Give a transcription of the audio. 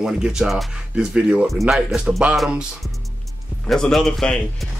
Want to get y'all this video up tonight. That's the bottoms. That's another thing.